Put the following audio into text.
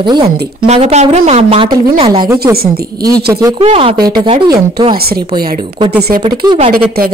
అంది. మగపావురం ఆ మాటలు విని అలాగే చేసింది. ఈ చర్యకు ఆ వేటగాడు ఎంతో ఆశ్చర్యపోయాడు. కొద్దిసేపటికి వాడికి తెగ